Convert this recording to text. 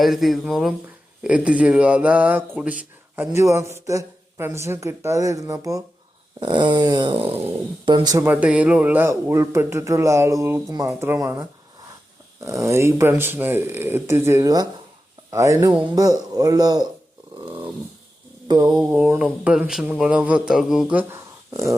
1200-ഉം എത്തിച്ചേരുക. അതാ 5 മാസത്തെ പെൻഷൻ കിട്ടാതെ ഇരുന്നപ്പോൾ പെൻഷൻ പട്ടികയിലുള്ള ഉൾപ്പെട്ടിട്ടുള്ള ആളുകൾക്ക് മാത്രമാണ് ഈ പെൻഷൻ എത്തിച്ചേരുക. അതിന് മുമ്പ് ഉള്ള പെൻഷൻ ഗുണഭോക്താക്കൾക്ക്.